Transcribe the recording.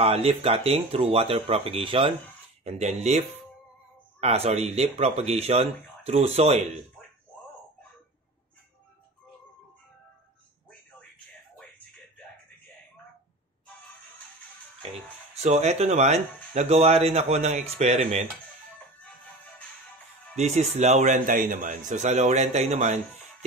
Leaf cutting through water propagation, and then leaf propagation through soil. Okay. So, eto naman, nagawa rin ako ng experiment. This is Laurentii naman. So, sa Laurentii naman,